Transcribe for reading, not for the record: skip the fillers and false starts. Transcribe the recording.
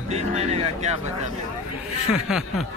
3 महीने का क्या बचा?